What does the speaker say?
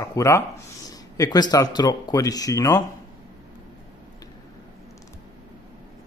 Sakura e quest'altro cuoricino.